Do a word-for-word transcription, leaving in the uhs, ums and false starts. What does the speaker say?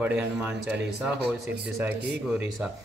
पढ़े हनुमान चालीसा, हो सिद्धि की गौरीसा।